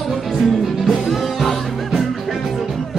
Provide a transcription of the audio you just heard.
One, two, yeah.